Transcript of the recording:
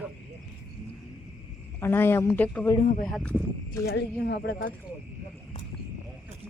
અને અહીંયા ટ્રેક્ટર પડ્યું ભાઈ, હાથથી હાલી ગયું આપણે કાંક.